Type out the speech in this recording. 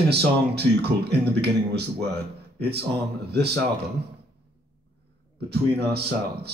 A song to you called In the Beginning Was the Word. It's on this album, Between Ourselves.